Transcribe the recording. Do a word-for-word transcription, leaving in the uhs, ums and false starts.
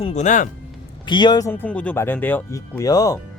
송풍구나 비열 송풍구도 마련되어 있고요.